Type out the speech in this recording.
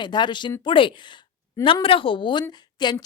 मेधा ऋषींपुढे नम्र होऊन त्यांची.